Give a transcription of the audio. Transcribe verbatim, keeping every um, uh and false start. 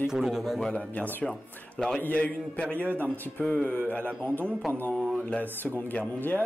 Pour le domaine. Voilà, bien voilà. sûr. Alors, il y a eu une période un petit peu à l'abandon pendant la Seconde Guerre mondiale.